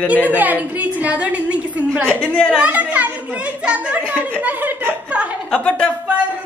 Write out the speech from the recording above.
ഇന്ന് നീ അനുഗ്രഹിച്ചില്ല, അതുകൊണ്ട് ഇന്ന് എനിക്ക് സിമ്പിൾ ആയി. ഇന്ന് ഞാൻ അനുഗ്രഹിച്ചിരുന്നു. അപ്പൊ ടഫായിരുന്നു.